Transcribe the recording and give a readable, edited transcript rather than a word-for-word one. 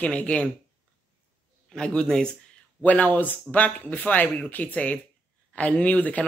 Again. My goodness. When I was back, before I relocated, I knew the kind